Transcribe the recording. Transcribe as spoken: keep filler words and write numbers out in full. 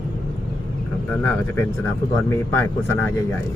ครับด้านหน้าก็จะเป็นสนามฟุตบอลมีป้ายโฆษณาใหญ่